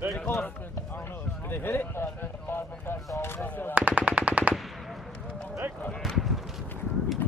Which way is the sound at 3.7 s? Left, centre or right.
Right.